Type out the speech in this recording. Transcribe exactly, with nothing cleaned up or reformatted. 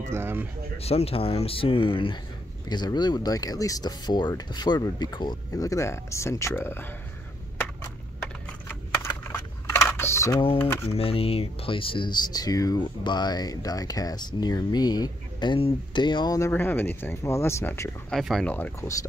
Them sometime soon, because I really would like at least the Ford. The Ford would be cool. Hey, look at that, Sentra. So many places to buy diecast near me, and they all never have anything. Well, that's not true. I find a lot of cool stuff.